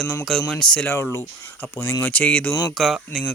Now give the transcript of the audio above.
നമുക്കത് മനസ്സിലാവുള്ളൂ. അപ്പോൾ നിങ്ങൾ ചെയ്ത് നോക്കുക. നിങ്ങൾ.